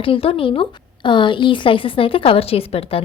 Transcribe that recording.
వాటితో నేను ఈ స్లైసెస్ని అయితే కవర్ చేసి పెడతాను.